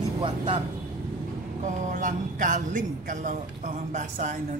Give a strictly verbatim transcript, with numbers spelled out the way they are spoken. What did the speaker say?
Buatan kolang kaling kalau orang bahasa Indonesia.